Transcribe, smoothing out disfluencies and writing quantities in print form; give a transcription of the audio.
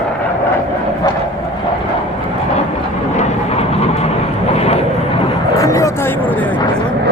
클리어 타입으로 되어 있고요.